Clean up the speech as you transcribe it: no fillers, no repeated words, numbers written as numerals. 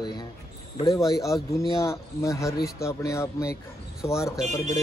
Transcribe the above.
हैं। बड़े भाई, आज दुनिया में हर रिश्ता अपने आप में एक स्वार्थ है, पर बड़े।